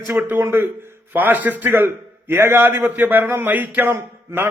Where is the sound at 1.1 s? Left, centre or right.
Right.